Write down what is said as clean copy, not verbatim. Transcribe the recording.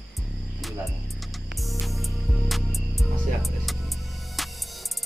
Gila. Masih ada sini.